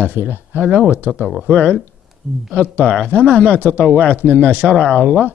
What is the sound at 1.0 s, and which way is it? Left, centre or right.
Speech, right.